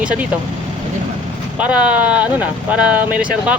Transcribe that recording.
Isa dito. Para ano na, para may reserva.